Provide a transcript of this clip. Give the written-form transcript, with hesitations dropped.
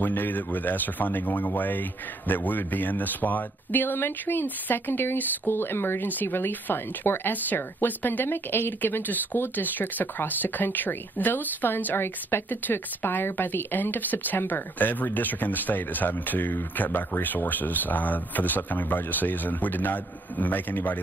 We knew that with ESSER funding going away, that we would be in this spot. The Elementary and Secondary School Emergency Relief Fund, or ESSER, was pandemic aid given to school districts across the country. Those funds are expected to expire by the end of September. Every district in the state is having to cut back resources for this upcoming budget season. We did not make anybody